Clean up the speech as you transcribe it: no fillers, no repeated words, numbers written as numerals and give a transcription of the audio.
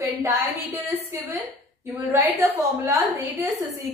When diameter is given, you will write the formula radius is